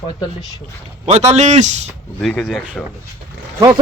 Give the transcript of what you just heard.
4500। 45। 2 KG 100।